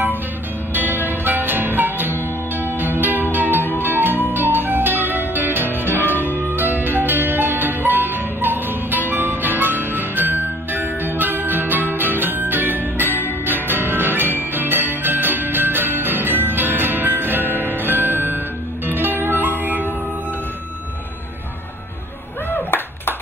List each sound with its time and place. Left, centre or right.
0.7 s music: right
22.5 s clapping: left